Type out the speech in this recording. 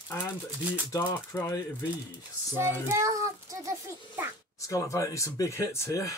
And the Darkrai V. So they'll have to defeat that. Scarlet and Violet needs some big hits here.